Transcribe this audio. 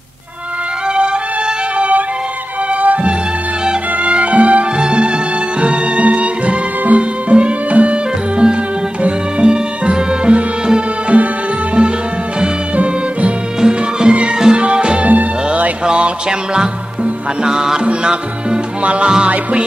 เคยครองแชมป์รักขนาดหนักมาหลายปี